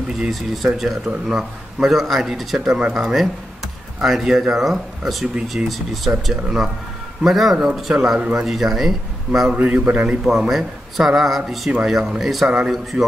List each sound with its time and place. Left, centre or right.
0.3 s a man's voice: centre
9.6 s a man's voice: right
10.5 s a man's voice: centre
12.2 s a man's voice: centre
12.4 s speech: centre